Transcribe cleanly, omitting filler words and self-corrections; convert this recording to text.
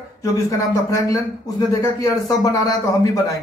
जो कि उसका नाम था फ्रैंकलैंड, उसने देखा कि यार सब बना रहा है तो हम भी बनाएंगे।